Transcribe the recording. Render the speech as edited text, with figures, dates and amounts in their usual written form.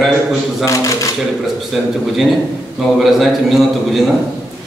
Които замъка печели през последните години. Много добре знаете, миналата година